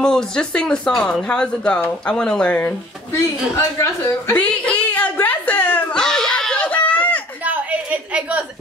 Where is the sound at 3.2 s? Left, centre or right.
Left.